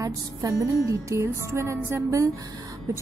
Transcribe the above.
Adds feminine details to an ensemble, which